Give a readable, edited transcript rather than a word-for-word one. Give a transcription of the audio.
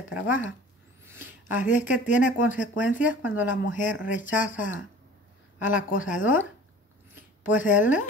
Trabaja. Así es que tiene consecuencias cuando la mujer rechaza al acosador. Pues él